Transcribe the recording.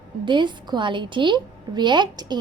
This quality react.